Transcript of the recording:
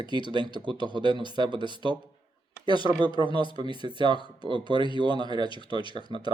Такий-то день, в таку-то годину все буде стоп. Я ж робив прогноз по місяцях, по регіонах, гарячих точках на